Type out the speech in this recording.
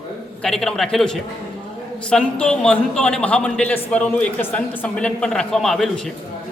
કાર્યક્રમ રાખેલો છે. સંતો, મહંતો અને મહામંડલેશ્વરોનું એક સંત સંમેલન પણ રાખવામાં આવેલું છે.